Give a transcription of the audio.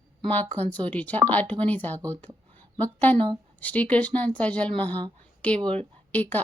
माखन चोरीच्या आठवणी जागवतो. भक्तांनो, श्रीकृष्णांचा जन्म हा केवळ एका